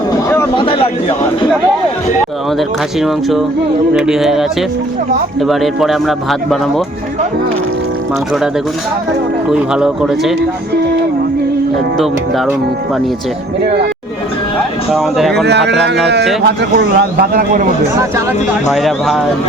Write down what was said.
তো আমাদের খাসির মাংস রেডি হয়ে গেছে। এবার এরপরে আমরা ভাত বানাবো। মাংসটা দেখুন খুবই ভালো করেছে, একদম দারুণ বানিয়েছে। তো আমাদের এখন ভাত রান্না হচ্ছে। ভাইরা ভাত।